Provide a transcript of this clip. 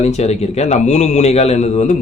Inch இறக்கியிருக்கேன். நான் 3 3.25 என்னது வந்து.